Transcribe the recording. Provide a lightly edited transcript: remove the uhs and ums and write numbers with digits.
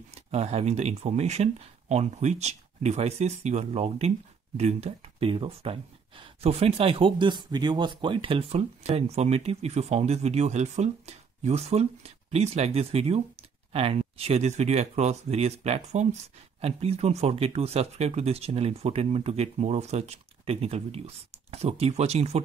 having the information on which devices you are logged in during that period of time. So friends, I hope this video was quite helpful and informative. If you found this video helpful, useful, please like this video and share this video across various platforms. And please don't forget to subscribe to this channel Infotainment to get more of such technical videos. So keep watching Infotainment.